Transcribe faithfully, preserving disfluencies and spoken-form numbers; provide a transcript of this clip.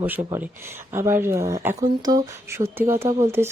বসে পড়ে। আবার এখন তো সত্যি কথা বলতে।